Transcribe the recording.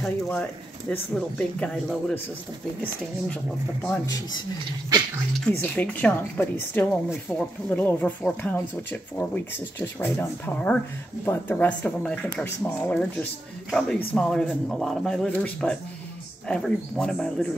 Tell you what, this little big guy Lotus is the biggest angel of the bunch. He's a big chunk, but he's still only a little over 4 pounds, which at 4 weeks is just right on par. But the rest of them, I think, are smaller, just probably smaller than a lot of my litters, but every one of my litters.